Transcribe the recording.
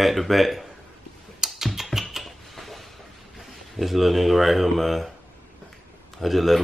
Back to back. This little nigga right here, man. I just let him.